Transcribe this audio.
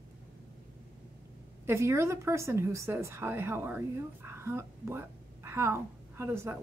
If you're the person who says, hi, how are you? How does that